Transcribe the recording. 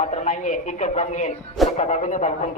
मात्र नाहीये. एकच धाव मिळेल. एका धावेने धावसंख्या.